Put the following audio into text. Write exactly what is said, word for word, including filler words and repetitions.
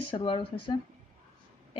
સરવાળો થશે.